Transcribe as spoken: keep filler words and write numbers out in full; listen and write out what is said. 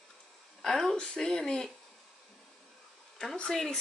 I don't see any, I don't see any.